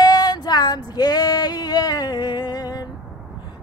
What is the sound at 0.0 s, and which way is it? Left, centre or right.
Female singing, left.